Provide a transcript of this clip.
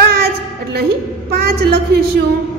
5, એટલે અહીં 5 લખીશું.